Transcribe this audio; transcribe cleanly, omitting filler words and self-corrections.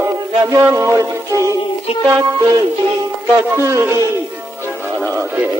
명물 김치깍두기 깍두기.